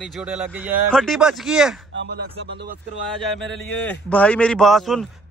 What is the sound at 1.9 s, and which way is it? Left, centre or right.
Speech, right.